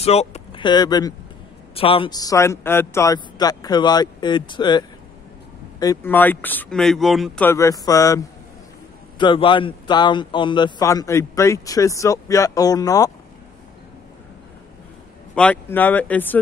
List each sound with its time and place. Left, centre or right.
0.0 s a man's voice: left
9.2 s a man's voice: left
15.3 s a man's voice: centre